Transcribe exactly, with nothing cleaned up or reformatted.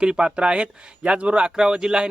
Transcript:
पात्र आहेत. याचबरोबर अकरावा जिल्हा आहे.